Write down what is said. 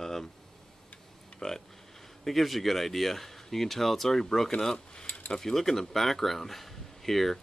But it gives you a good idea. You can tell it's already broken up. Now if you look in the background here,